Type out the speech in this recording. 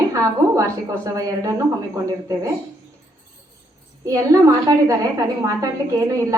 ಹಾಗೂ ವಾರ್ಷಿಕೋತ್ಸವ ಎರಡನ್ನೂ ಹಮ್ಮಿಕೊಂಡಿರ್ತೇವೆ. ಎಲ್ಲ ಮಾತಾಡಿದ್ದಾರೆ, ನನಗೆ ಮಾತಾಡ್ಲಿಕ್ಕೆ ಏನೂ ಇಲ್ಲ.